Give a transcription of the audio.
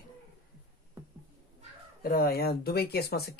र यहाँ दुवै केसमा चाहिँ।